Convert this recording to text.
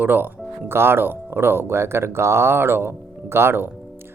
র, গাঢ়, র গয়াকার গাঢ়, গাঢ়।